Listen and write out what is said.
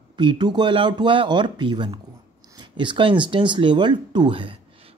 P2 को allot हुआ है और P1 को। इसका इंस्टेंस लेवल 2 है।